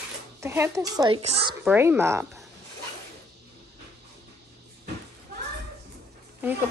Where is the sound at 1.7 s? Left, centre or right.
Centre.